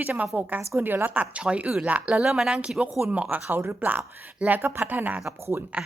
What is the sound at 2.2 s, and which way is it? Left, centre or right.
A woman's voice, centre.